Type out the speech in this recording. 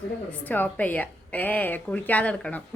Stop ചെയ്യുക. കുളിക്കാതെ എടുക്കണം.